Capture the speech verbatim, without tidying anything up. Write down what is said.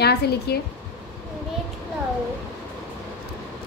यहाँ से लिखिए। देख लो।